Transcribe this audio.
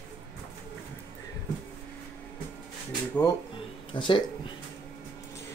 Here we go. That's it.